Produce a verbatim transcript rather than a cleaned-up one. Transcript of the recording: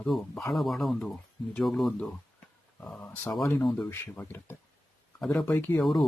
ಬಹಳ ಬಹಳ ಒಂದು ನಿಜವಾಗ್ಲೂ ಒಂದು ಸವಾಲಿನ ಒಂದು ವಿಷಯವಾಗಿರುತ್ತೆ. ಅದರ ಪೈಕಿ ಅವರು.